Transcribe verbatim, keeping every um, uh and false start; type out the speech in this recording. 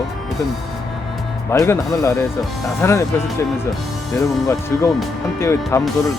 어떤 맑은 하늘 아래에서 따사로운 햇볕을 쬐면서 여러분과 즐거운 한때의 담소를.